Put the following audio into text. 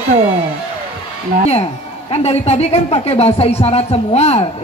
Tuh. Nah, ya, kan dari tadi kan pakai bahasa isyarat semua.